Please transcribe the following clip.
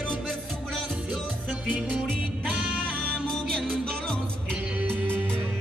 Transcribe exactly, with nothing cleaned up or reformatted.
Ver su graciosa figurita moviendo los pies.